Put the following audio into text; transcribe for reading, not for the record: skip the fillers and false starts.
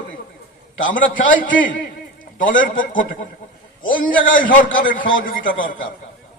তা আমরা চাইছি দলের পক্ষ থেকে কোন জায়গায় সরকারের সহযোগিতা দরকার।